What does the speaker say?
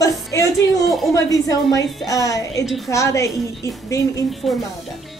Eu tenho uma visão mais educada e bem informada.